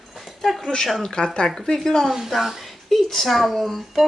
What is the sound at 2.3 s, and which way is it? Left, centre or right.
Speech, centre.